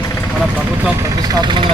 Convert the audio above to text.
మన ప్రభుత్వం ప్రతిష్టాత్మకంగా.